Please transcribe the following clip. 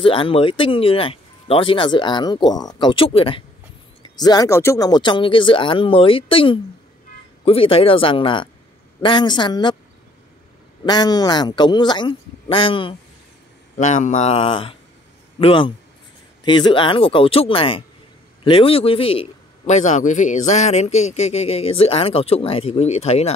Dự án mới tinh như thế này, đó chính là dự án của Cầu Trúc đây này. Dự án Cầu Trúc là một trong những cái dự án mới tinh. Quý vị thấy được rằng là đang san lấp, đang làm cống rãnh, đang làm đường. Thì dự án của Cầu Trúc này, nếu như quý vị bây giờ quý vị ra đến cái dự án Cầu Trúc này thì quý vị thấy là.